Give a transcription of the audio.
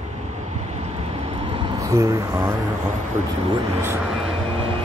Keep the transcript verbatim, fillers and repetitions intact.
Clearly odd and awkward to witness.